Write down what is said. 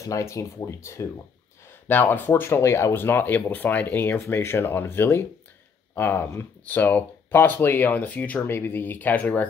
1942. Now, unfortunately, I was not able to find any information on Willi. So possibly, you know, in the future, maybe the casualty record.